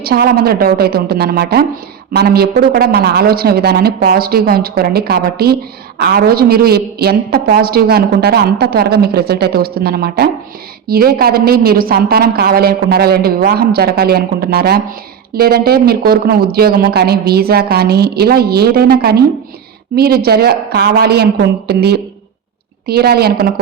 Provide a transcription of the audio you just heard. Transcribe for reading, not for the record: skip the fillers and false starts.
చాలా మంది డౌట్ అయితే ఉంటుందన్నమాట. మనం ఎప్పుడు కూడా మన ఆలోచన విధానాన్ని పాజిటివ్గా ఉంచుకోరండి. కాబట్టి ఆ రోజు మీరు ఎంత పాజిటివ్గా అనుకుంటారో అంత త్వరగా మీకు రిజల్ట్ అయితే వస్తుందన్నమాట. ఇదే కాదండి, మీరు సంతానం కావాలి అనుకుంటున్నారా, లేదంటే వివాహం జరగాలి అనుకుంటున్నారా, లేదంటే మీరు కోరుకున్న ఉద్యోగము కానీ వీసా కానీ ఇలా ఏదైనా కానీ మీరు కావాలి అనుకుంటుంది, తీరాలి అనుకున్న.